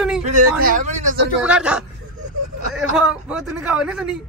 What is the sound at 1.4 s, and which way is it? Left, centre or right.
Speech, centre.